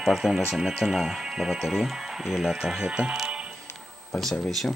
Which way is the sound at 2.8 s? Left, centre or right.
Right.